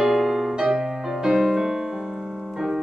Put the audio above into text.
(no speech)